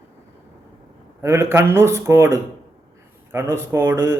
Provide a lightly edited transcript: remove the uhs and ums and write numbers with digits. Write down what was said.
അതുപോലെ കണ്ണൂർ സ്ക്വാഡ്.